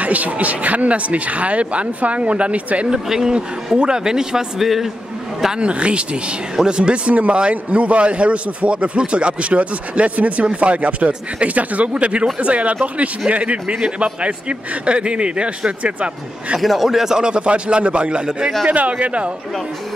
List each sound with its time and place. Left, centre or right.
0.0 s a man's voice: right
3.1 s a man's voice: centre
3.7 s speech: right
4.6 s a man's voice: centre
5.6 s a man's voice: right
6.5 s speech: right
6.8 s a man's voice: right
15.8 s a man's voice: right
16.5 s a man's voice: centre
17.2 s a man's voice: right